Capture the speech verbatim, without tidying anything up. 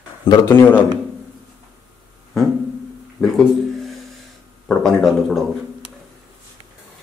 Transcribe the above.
दर्द तो नहीं हो रहा अभी? हम्म, बिल्कुल। थोड़ा पानी डालो थोड़ा और।